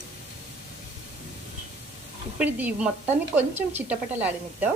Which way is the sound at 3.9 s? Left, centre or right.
Centre.